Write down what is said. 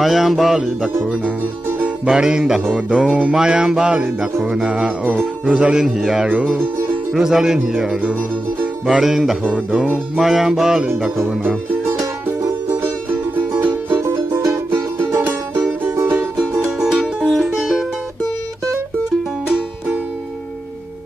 Mayambali dakuna, barinda hodo mayambali dakuna, oh Rosaline hiaro, Rosaline hiaro, barinda hodo mayambali dakuna.